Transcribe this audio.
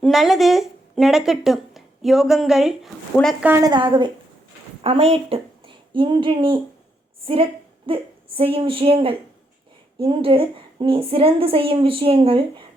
நல்லது நடக்கட்டும். யோகங்கள் உனக்கானதாகவே அமையட்டும். இன்று நீ சிறந்து செய்யும் விஷயங்கள்.